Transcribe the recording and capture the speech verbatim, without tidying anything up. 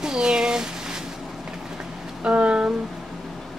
Here. Um,